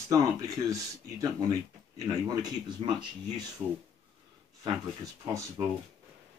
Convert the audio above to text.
Start because you don't want to, you know, you want to keep as much useful fabric as possible.